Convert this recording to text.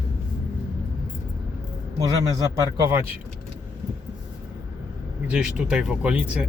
Możemy zaparkować gdzieś tutaj w okolicy.